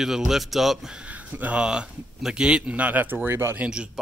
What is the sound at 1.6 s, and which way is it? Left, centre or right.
Speech, right.